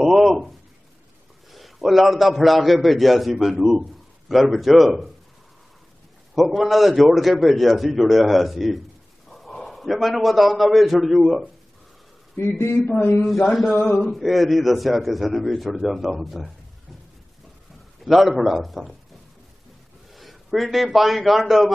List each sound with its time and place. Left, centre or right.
0.0 s a sound: centre
1.5 s a man's voice: centre
6.3 s a man's voice: centre
12.4 s a man's voice: left
13.2 s a man's voice: centre
18.0 s a man's voice: centre
20.1 s a man's voice: centre